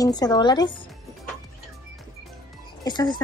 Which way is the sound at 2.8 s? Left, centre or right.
Centre.